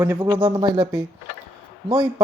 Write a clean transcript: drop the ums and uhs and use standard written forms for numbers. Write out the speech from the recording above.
Nie wyglądamy najlepiej. No i